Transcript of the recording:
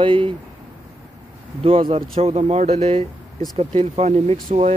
2014 model है, इसका तेल पानी मिक्स हुआ है।